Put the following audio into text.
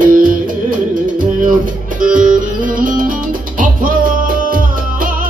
Apa.